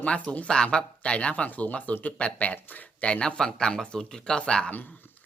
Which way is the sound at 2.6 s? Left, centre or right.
Left.